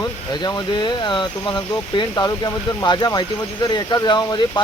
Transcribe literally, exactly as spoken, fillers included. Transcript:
ह्याच्यामध्ये अं, तुम्हाला सांगतो, पेण तालुक्यामध्ये तर माझ्या माहितीमध्ये तर एकाच गावामध्ये पाच.